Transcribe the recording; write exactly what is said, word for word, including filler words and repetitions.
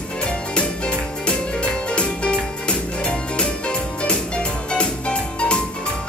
(no speech)